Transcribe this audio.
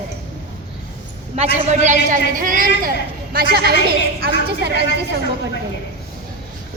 माझ्या वडिलांच्या निधनानंतर माझ्या आईनेच आमचे सर्वांचे संगोपन केले.